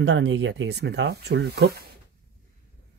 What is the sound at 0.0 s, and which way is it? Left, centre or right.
Speech, right.